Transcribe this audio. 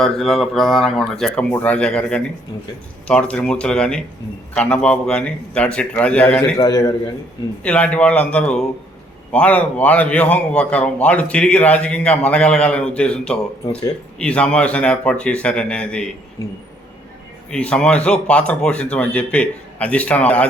జిల్లాలో ప్రధానంగా ఉన్న జక్కంపూడి రాజా గారు కానీ, తోట త్రిమూర్తులు కానీ, కన్నబాబు కానీ, దాడిశెట్టి రాజా కానీ, ఇలాంటి వాళ్ళందరూ వాళ్ళ వాళ్ళ వ్యూహం ప్రకారం వాళ్ళు తిరిగి రాజకీయంగా మనగలగాలనే ఉద్దేశంతో ఈ సమావేశాన్ని ఏర్పాటు చేశారనేది, ఈ సమావేశంలో పాత్ర పోషించమని చెప్పి అధిష్టానం.